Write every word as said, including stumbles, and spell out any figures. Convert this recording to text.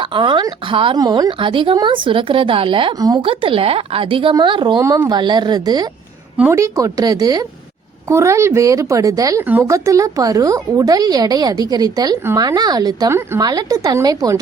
ஆண் ஹார்மோன் அதிகமாக சுரக்கிறதால முகத்துல அதிகமாக ரோமம் வளர்றது, முடி கொட்டுறது, குரல் வேறுபடுதல், முகத்துல பரு, உடல் எடை அதிகரித்தல், மன அழுத்தம், மலட்டுத்தன்மை போன்ற.